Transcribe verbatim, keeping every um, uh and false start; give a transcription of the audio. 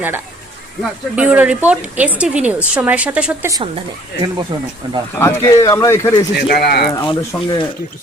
Bureau report, STV news, সময়ের সাথে সত্যের সন্ধানে। আজকে আমরা এখানে এসেছি, আহ, আমাদের সঙ্গে।